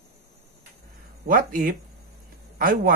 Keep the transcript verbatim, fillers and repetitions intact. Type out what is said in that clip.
What if I want